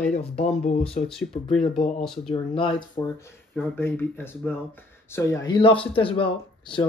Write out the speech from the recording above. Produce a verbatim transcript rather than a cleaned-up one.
Made of bamboo, so it's super breathable also during night for your baby as well. So yeah, he loves it as well. So.